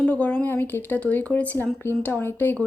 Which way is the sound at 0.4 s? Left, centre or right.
Left.